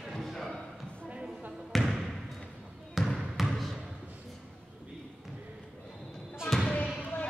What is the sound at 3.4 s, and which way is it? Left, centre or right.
Basketball bounce, centre.